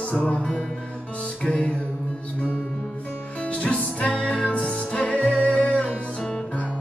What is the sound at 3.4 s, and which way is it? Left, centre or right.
Music, left.